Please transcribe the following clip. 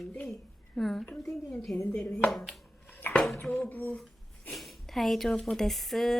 응. 선생님은 되는 대로 해요. 大丈夫. 大丈夫です.